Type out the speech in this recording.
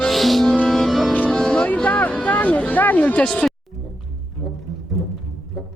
No i Daniel też.